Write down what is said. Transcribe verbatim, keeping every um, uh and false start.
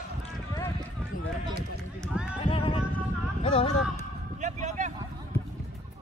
Hết rồi, hết rồi.